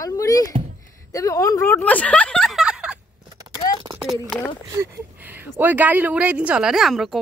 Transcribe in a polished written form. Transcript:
झालमुरी त्यो पनि अन रोडमा छ। ओइ, गाडीले उडाइदिन्छ होला रे हाम्रो।